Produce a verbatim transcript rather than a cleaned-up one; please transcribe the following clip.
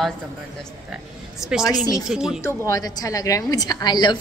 ज़बरदस्त है, स्पेशली और सी फूड तो बहुत अच्छा लग रहा है मुझे। I love.